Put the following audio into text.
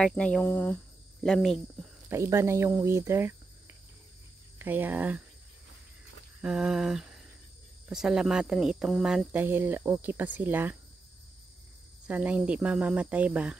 Start na yung lamig. Paiba na yung weather. Kaya pasalamatan itong month dahil okay pa sila. Sana hindi mamamatay ba.